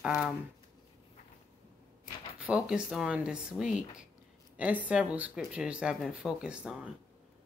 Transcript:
focused on this week. There's several scriptures I've been focused on.